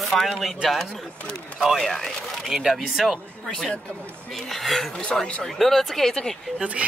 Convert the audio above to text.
Finally done. Oh yeah, A&W. So, yeah. Sorry. No, it's okay, it's okay. It's okay.